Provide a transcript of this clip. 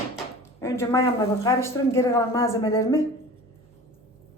Önce mayamla bir karıştırayım. Geri kalan malzemelerimi.